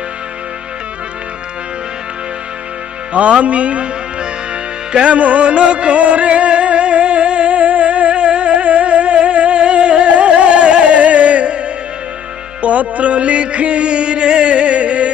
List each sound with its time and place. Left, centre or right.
3.1 s speech: right
5.0 s music: right
12.6 s a sound: right